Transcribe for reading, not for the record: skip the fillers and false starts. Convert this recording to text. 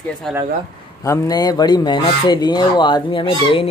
कैसा लगा? हमने बड़ी मेहनत से लिए, वो आदमी हमें दे ही नहीं।